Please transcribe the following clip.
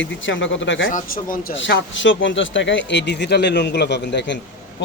দিচ্ছি আমরা কত টাকায়? 750। 750 টাকায় এই ডিজিটালের লোনগুলো পাবেন। দেখেন।